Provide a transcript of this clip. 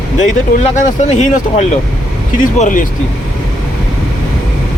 जर इथे टोल नाका नसतं ना, ही नसतं फाडलं, सीधीच भरली असती.